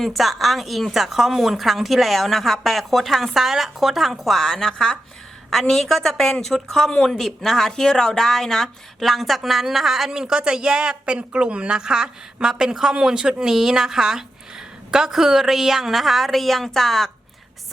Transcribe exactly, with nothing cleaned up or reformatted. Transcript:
จะอ้างอิงจากข้อมูลครั้งที่แล้วนะคะ แปะโค้ดทางซ้ายและโค้ดทางขวานะคะ อันนี้ก็จะเป็นชุดข้อมูลดิบนะคะที่เราได้นะ หลังจากนั้นนะคะแอดมินก็จะแยกเป็นกลุ่มนะคะ มาเป็นข้อมูลชุดนี้นะคะ ก็คือเรียงนะคะ เรียงจาก